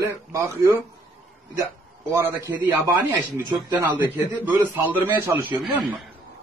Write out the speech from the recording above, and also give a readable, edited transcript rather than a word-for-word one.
Bakıyor. Bir de o arada kedi yabani ya şimdi, çöpten aldığı kedi böyle saldırmaya çalışıyor, biliyor musun?